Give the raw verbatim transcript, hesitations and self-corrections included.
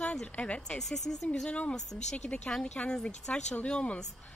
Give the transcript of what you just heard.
Güzeldir, evet. Sesinizin güzel olması, bir şekilde kendi kendinize gitar çalıyor olmanız.